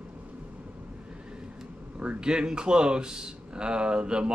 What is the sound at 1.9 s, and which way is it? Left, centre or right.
Speech, right.